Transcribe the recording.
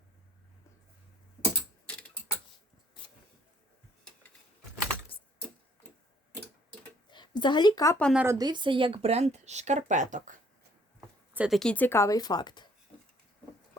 Взагалі Капа народився як бренд шкарпеток. Це такий цікавий факт.